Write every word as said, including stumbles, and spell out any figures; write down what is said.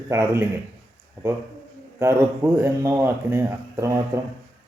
കളറില്ലെങ്കിൽ. അപ്പോൾ കറുപ്പ് എന്ന വാക്കിന് അത്രമാത്രം.